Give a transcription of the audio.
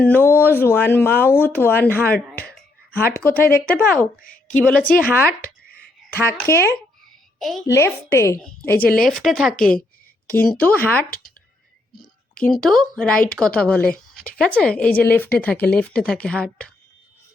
Nose, one mouth, one heart. Heart কোথায় দেখতে পাও? কি বলেছি? হার্ট থাকে লেফটে, এই যে লেফটে থাকে, কিন্তু হার্ট কিন্তু রাইট কথা বলে, ঠিক আছে? এই যে লেফটে থাকে, লেফটে থাকে হার্ট।